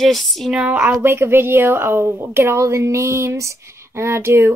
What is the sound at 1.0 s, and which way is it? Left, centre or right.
Speech, right.